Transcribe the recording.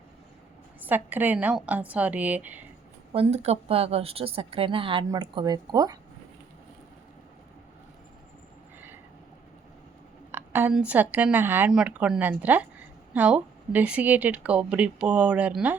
ಸಕ್ಕರೆನ, ಸಾರಿ, 1 cup ಆಗೋಷ್ಟು ಸಕ್ಕರೆನ add ಮಾಡ್ಕೋಬೇಕು. ಅದನ್ನ ಸಕ್ಕರೆನ ಆ್ಯಡ್ ಮಾಡ್ಕೊಂಡ ನಂತರ ನಾವು ಡೆಸಿಕೇಟೆಡ್ ಕೊಬ್ಬರಿ ಪೌಡರ್ನ.